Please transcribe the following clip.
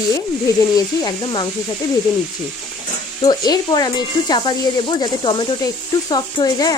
দিয়ে ভেজে নিয়েছি, একদম মাংসের সাথে ভেজে নিচ্ছি। তো এরপর আমি একটু চাপা দিয়ে দেবো যাতে টমেটোটা একটু সফট হয়ে যায়।